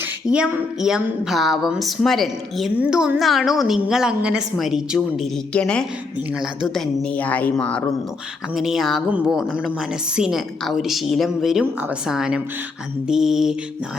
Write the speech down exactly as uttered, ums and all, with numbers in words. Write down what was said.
യം യം ഭാവം സ്മരൻ, എന്തൊന്നാണോ നിങ്ങളങ്ങനെ സ്മരിച്ചുകൊണ്ടിരിക്കണേ, നിങ്ങളതു തന്നെയായി മാറുന്നു. അങ്ങനെയാകുമ്പോൾ നമ്മുടെ മനസ്സിന് ആ ഒരു ശീലം വരും. അവസാനം അന്തേ.